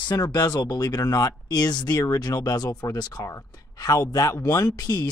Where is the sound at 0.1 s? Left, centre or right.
Left.